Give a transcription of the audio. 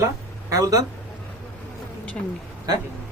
काय बोलतात? काय?